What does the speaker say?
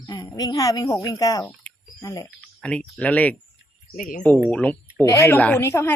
วิ่ง5วิ่ง6วิ่ง9นั่นแหละ อันนี้แล้วเลข เลขหลวง ปู่หลวงปู่ให้ หลวง ลา ปู่นี่เขาให้